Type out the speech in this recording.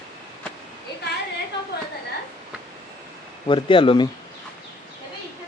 वरती आलो मी.